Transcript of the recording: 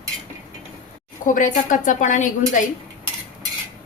खोबऱ्याचा कच्चापणा निघून जाईल.